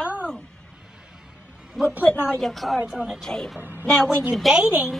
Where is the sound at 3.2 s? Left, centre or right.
Centre.